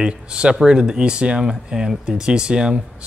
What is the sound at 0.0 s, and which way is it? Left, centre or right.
Speech, centre.